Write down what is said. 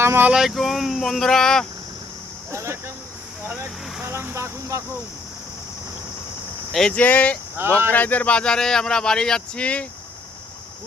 আসসালামু আলাইকুম বন্ধুরা। ওয়ালাইকুম সালাম। বাকুম বাকুম। এই যে বকরাইদের বাজারে আমরা বাড়ি যাচ্ছি।